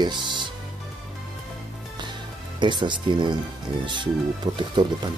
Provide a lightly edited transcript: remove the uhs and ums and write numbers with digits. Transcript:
Estas tienen su protector de pantalla.